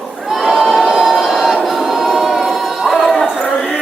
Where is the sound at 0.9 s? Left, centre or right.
Centre.